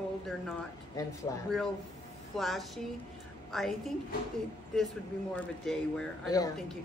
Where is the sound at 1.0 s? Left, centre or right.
Centre.